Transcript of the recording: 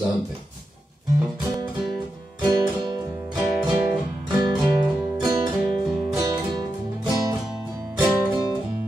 Zampe.